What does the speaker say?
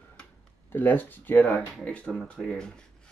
The Last Jedi ekstra materiale.